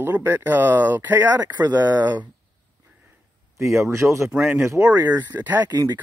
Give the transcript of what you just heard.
A little bit chaotic for the Joseph Brant and his warriors attacking, because